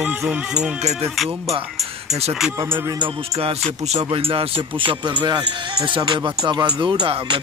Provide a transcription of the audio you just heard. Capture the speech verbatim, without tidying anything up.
Zum, zum, que te zumba. Esa tipa me vino a buscar, se puso a bailar, se puso a perrear. Esa beba estaba dura, me